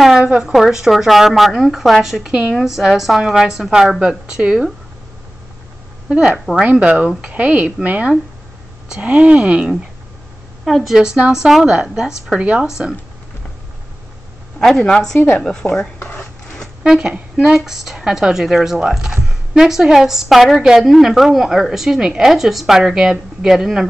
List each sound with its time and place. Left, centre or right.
0.2 s speech: centre
4.3 s speech: right
6.0 s speech: centre
10.9 s speech: centre
12.6 s speech: centre
14.6 s a woman's voice: centre
16.8 s a woman's voice: centre